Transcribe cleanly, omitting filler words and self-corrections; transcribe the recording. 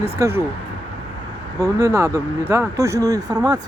Не скажу. Бо не надо мені, да? Точну інформацію.